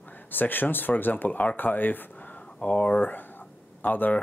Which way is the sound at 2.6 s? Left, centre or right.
Left.